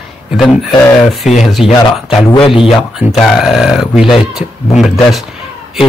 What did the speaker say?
إذا فيه زيارة تاع الوالية نتاع ولاية بومرداس.